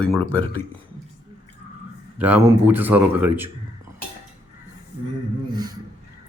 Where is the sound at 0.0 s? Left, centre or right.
Centre.